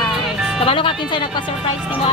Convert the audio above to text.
Kabalo ka kinsay nagpa-surprise nimo?